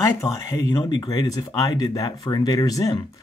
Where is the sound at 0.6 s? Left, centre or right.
Left.